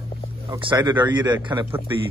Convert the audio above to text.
How excited are you to kind of put the